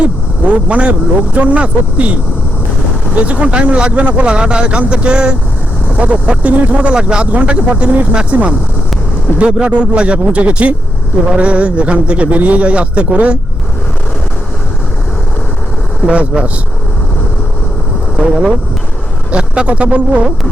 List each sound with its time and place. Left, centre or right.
0.0 s speech: right
3.2 s speech: right
7.3 s speech: right
16.0 s speech: right
19.3 s speech: right